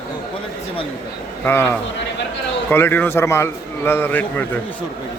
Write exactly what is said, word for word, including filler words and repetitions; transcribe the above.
क्वालिटीचे माल विकतात. हां, क्वालिटीनुसार मालला रेट मिळतोय. वीस रुपये.